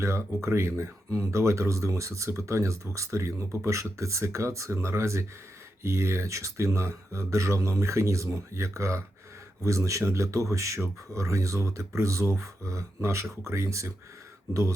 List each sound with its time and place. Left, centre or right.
0.4 s speech: right